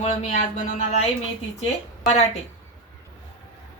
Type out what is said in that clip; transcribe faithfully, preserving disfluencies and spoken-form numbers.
मी आज बनवणार आहे मेथीचे पराठे.